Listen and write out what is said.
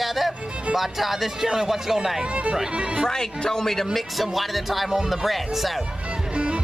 But this gentleman, what's your name? Frank. Frank told me to mix them one at a time on the bread, so.